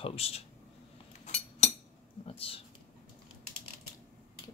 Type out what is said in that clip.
Post. Let's get